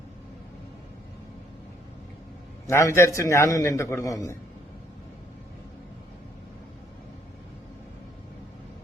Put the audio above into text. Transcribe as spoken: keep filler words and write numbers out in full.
ഞാൻ വിചാരിച്ചു ഞാനും എന്റെ കുടുംബം.